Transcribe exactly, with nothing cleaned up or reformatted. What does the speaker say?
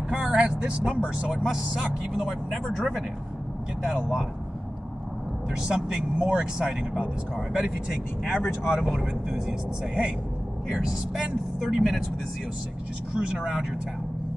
Car has this number, so it must suck, even though I've never driven it. Get that a lot. There's something more exciting about this car. I bet if you take the average automotive enthusiast and say, hey, here, spend thirty minutes with a Z oh six, just cruising around your town.